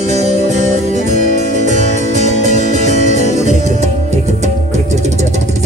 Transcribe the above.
1 2 3 1 2 3 1 2 3 4 5।